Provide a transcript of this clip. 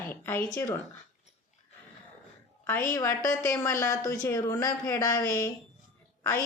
आईचे ऋण. आई वाटते मला तुझे ऋण फेडावे. आई.